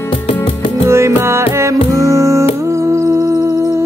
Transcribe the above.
Người mà em hứa.